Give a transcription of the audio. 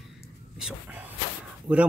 いしょ。裏。